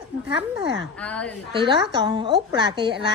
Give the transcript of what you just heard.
Thắm thôi à. Kỳ đó còn Út là kỳ là.